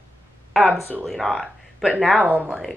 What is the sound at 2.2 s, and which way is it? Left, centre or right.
Speech, right.